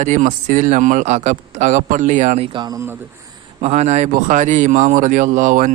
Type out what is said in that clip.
മസ്ജിദിൽ നമ്മൾ അകപ്പള്ളിയാണ് ഈ കാണുന്നത്. മഹാനായ ബുഖാരി ഇമാം റളിയല്ലാഹു അൻഹു.